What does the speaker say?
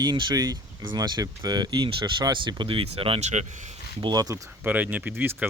Інший, значить, інше шасі. Подивіться, раніше була тут передня підвіска.